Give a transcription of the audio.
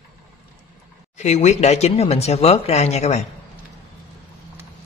Khi huyết đã chín thì mình sẽ vớt ra nha các bạn.